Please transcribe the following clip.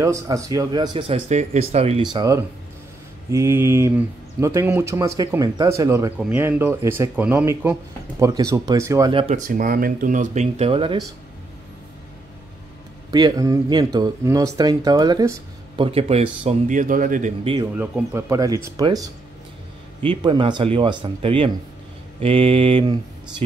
Ha sido gracias a este estabilizador. Y no tengo mucho más que comentar, se lo recomiendo, es económico porque su precio vale aproximadamente unos 20 dólares. Miento, unos 30 dólares, porque pues son 10 dólares de envío. Lo compré por AliExpress y pues me ha salido bastante bien. Si